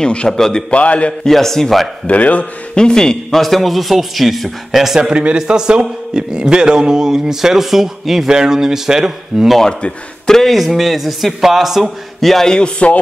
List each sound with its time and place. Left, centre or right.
0.0 s a man's voice: left
1.3 s a man's voice: centre
2.0 s a man's voice: left
2.7 s a man's voice: centre
5.0 s a man's voice: right
9.7 s a man's voice: left
10.2 s speech: centre
10.5 s a man's voice: centre
12.2 s a man's voice: centre
12.5 s a man's voice: left